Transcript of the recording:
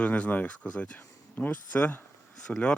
Не знаю, як сказати. Ось це соляр.